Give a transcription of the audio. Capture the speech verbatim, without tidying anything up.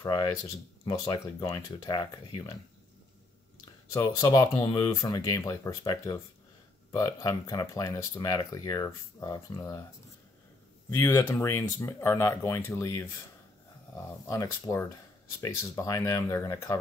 Prize is most likely going to attack a human. So suboptimal move from a gameplay perspective, but I'm kind of playing this thematically here uh, from the view that the Marines are not going to leave uh, unexplored spaces behind them. They're gonna cover.